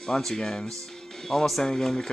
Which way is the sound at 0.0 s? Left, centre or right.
Centre.